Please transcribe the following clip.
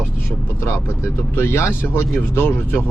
Щоб потрапити. Тобто я сьогодні вздовж цього.